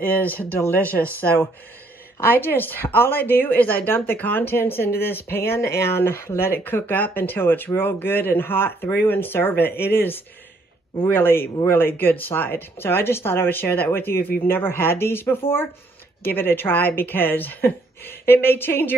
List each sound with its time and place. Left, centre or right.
0.0 s speech: left